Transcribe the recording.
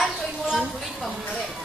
Imola kulit pamungole.